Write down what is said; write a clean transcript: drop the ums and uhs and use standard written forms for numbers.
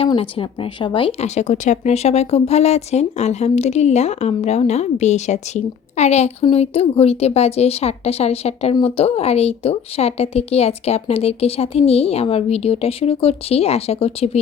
কেমন আছেন আপনারা সবাই? আশা করছি আপনারা সবাই খুব ভালো আছেন। আলহামদুলিল্লাহ আমরাও না বেশ আছি। আর এখন ওই তো ঘড়িতে বাজে 7টা 7:30টার মতো। আর এই তো 7টা থেকে আজকে আপনাদেরকে সাথে নিয়েই আমার ভিডিওটা শুরু করছি। আশা করছি।